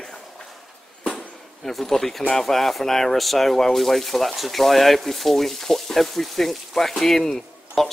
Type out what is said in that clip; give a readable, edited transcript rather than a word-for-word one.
Everybody can have half an hour or so while we wait for that to dry out before we put everything back in.